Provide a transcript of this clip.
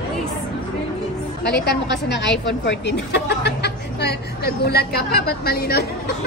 Palitan mo kasi ng iPhone 14. Nagulat ka pa, ba't malinaw?